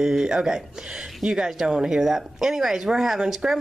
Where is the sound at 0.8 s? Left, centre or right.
Centre.